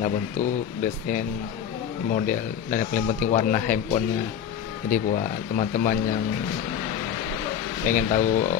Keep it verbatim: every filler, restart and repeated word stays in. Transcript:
Bentuk, desain, model, dan yang paling penting warna handphonenya. Jadi buat teman-teman yang pengen tahu.